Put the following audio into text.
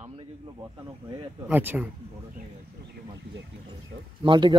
সামনে যেগুলো বসানো হয়ে গেছে, আচ্ছা, বড় হয়ে গেছে, ওগুলো মাল্টিগ্রাফটিং হবে সব। মাল্টি।